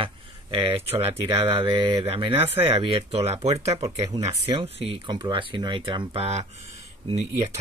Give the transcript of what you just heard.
He hecho la tirada de amenaza, he abierto la puerta porque es una acción, si comprobar si no hay trampa y está.